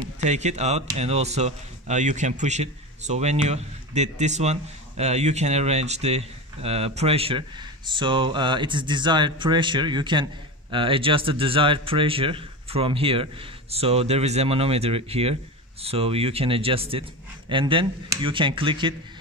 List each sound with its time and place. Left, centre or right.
0.2 s speech: centre